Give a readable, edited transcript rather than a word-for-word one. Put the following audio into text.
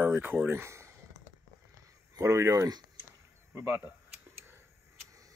Recording. What are we doing? We're about to.